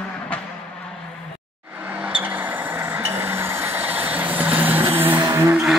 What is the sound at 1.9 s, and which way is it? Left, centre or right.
Vehicle, centre.